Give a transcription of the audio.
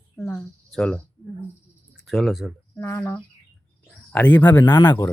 না। চলো। চলো চলো। না না। আর এভাবে না না করো।